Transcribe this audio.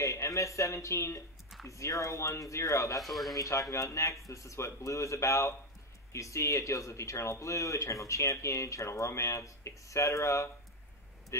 Okay, MS-17010, that's what we're going to be talking about next. This is what blue is about. You see it deals with Eternal Blue, Eternal Champion, Eternal Romance, etc.